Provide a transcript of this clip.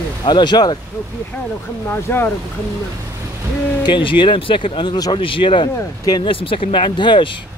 على جارك. في حاله وخمم مع جارك وخمم. كاين جيران مساكن، أنا نرجعوا للجيران، كاين ناس مساكن ما عندهاش.